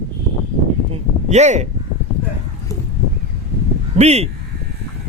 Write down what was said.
A B.